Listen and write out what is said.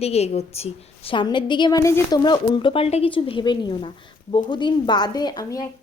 দিকে এগোচ্ছি। সামনের দিকে মানে যে তোমরা উল্টোপাল্টা কিছু ভেবে নিও না। বহুদিন বাদে আমি।